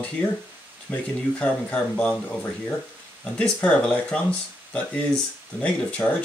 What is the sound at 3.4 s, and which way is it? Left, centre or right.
Speech, centre.